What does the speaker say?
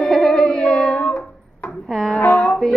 You. Happy.